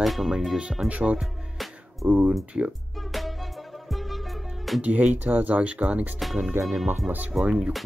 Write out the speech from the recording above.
Liked und meine Videos anschaut. Und ja. Und die Hater sage ich gar nichts, die können gerne machen, was sie wollen, juckt.